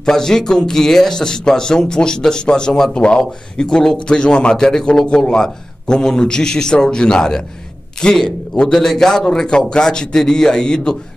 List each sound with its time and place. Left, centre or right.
0.0 s a man's voice: centre